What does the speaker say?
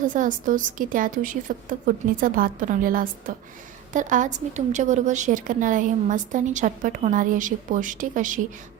असा असतोच की त्या दिवशी फक्त फोडणीचा भात बनवलेला असतं. तर आज मी तुमच्याबरोबर शेअर करणार आहे मस्त आणि झटपट होणारी अशी पौष्टिक अशी.